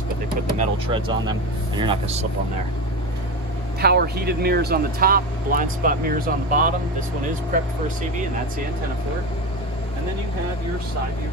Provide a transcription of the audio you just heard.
But they put the metal treads on them and you're not gonna slip on there. Power heated mirrors on the top, blind spot mirrors on the bottom. This one is prepped for a CB and that's the antenna for it. And then you have your side view.